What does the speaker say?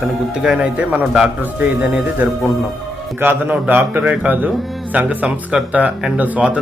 అతని గుర్తుగానైతే మనం doctors day ఇది అనేది జరుపుకుంటున్నాం. ఇంకా అతను డాక్టరే కాదు, సంఘ సంస్కర్త అండ్ స్వాతంత్ర.